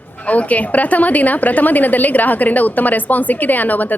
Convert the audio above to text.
Okay, ಪ್ರಥಮ ದಿನದಲ್ಲಿ ಗ್ರಾಹಕರಿಂದ ಉತ್ತಮ ರೆಸ್ಪಾನ್ಸ್ ಸಿಕ್ಕಿದೆ ಅನ್ನುವಂಥದ್ದು.